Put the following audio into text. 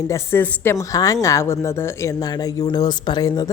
നിന്റെ system hang ആവുന്നത് എന്നാണ് യൂണിവേഴ്സ് പറയുന്നത്.